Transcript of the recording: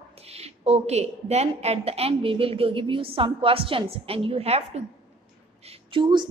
Okay, then at the end we will give you some questions and you have to choose.